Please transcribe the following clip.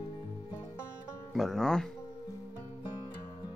Bello, no?